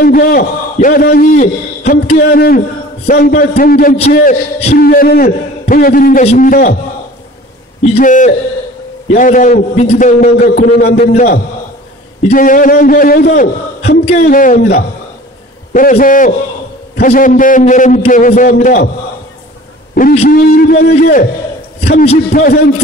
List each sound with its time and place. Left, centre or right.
0.0 s a man's voice: left
7.8 s a man's voice: left
12.3 s a man's voice: left
19.9 s a man's voice: left